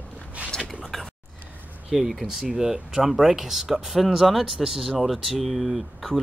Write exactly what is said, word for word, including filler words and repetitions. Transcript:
Take a look. Here you can see the drum brake has got fins on it. This is in order to cool.